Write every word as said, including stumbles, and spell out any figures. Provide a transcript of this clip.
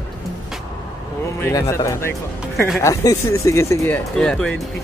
Ilan na try? Ko? Sige, sige. two twenty.